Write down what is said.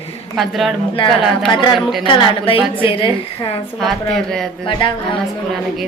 12 ಮುಕ್ಕಾಲ. 12 ಮುಕ್ಕಾಲಾಂಡ್ ಬೈಜೆರ್. ಸುಮಾರು. ಬಡಾಂಗ.